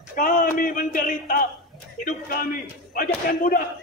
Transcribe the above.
Kami menderita, hidup kami bagaikan budak.